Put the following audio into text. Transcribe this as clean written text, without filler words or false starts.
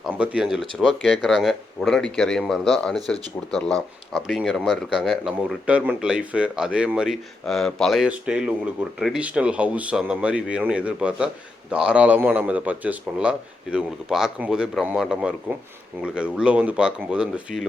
55 லட்ச ரூபா கேட்குறாங்க. உடனடி கிரையமாக இருந்தால் அனுசரித்து கொடுத்துர்லாம் அப்படிங்கிற மாதிரி இருக்காங்க. நம்ம ஒரு ரிட்டையர்மெண்ட் லைஃபு, அதே மாதிரி பழைய ஸ்டைல் உங்களுக்கு ஒரு ட்ரெடிஷ்னல் ஹவுஸ் அந்த மாதிரி வேணும்னு எதிர்பார்த்தா தாராளமாக நம்ம இதை பர்ச்சேஸ் பண்ணலாம். இது உங்களுக்கு பார்க்கும்போதே பிரம்மாண்டமாக இருக்கும். உங்களுக்கு அது உள்ளே வந்து பார்க்கும்போது அந்த ஃபீல்.